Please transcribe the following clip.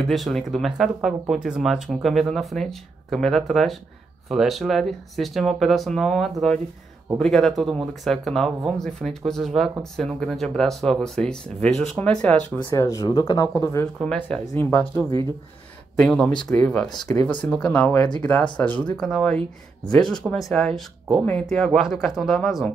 Eu deixo o link do Mercado Pago Point Smart com câmera na frente, câmera atrás, flash LED, sistema operacional Android. Obrigado a todo mundo que segue o canal. Vamos em frente, coisas vão acontecendo. Um grande abraço a vocês. Veja os comerciais, que você ajuda o canal quando vê os comerciais. E embaixo do vídeo tem o nome, inscreva-se no canal, é de graça, ajude o canal aí. Veja os comerciais, comente e aguarde o cartão da Amazon.